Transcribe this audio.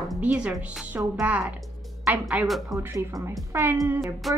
These are so bad. I wrote poetry for my friends, their